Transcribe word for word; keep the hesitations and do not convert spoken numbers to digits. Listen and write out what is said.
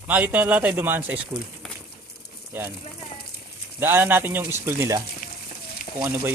Ma, dito na lang tayo dumaan sa school. Yan. Daanan natin yung school nila. Kung ano ba.